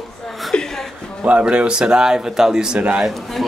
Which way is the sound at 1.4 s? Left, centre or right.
Centre.